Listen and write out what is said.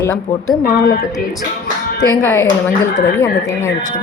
எல்லாம் போட்டு மாவிளை கொத்தி வச்சு தேங்காயில் மஞ்சள் தடவி அந்த தேங்காயை வச்சுருக்கோம்.